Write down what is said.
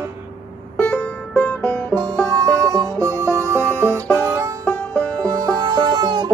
(no speech)